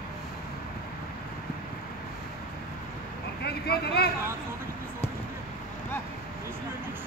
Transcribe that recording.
Arkaya dikkat Eren. Solda gitti, solda gitti.